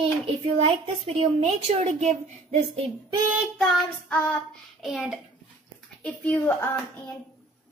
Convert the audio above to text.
If you like this video, make sure to give this a big thumbs up, and if you and.